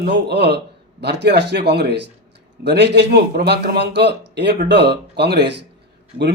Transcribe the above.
9 अ, भारतीय राष्ट्रीय काँग्रेस. गणेश देशमुख, प्रभाग क्रमांक 1 ड, काँग्रेस.